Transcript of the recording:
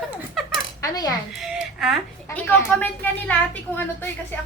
Ano yan? Ah? Ano Ikaw comment nga nila ate kung ano to eh, kasi.